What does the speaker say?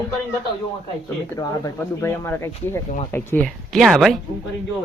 કરીને બતાવજો, કાંઈ તો મિત્રો, આ ભાઈ પદુભાઈ અમારા કઈ કહે કે હું કઈ કહે ક્યાં ભાઈ? કરીને જો.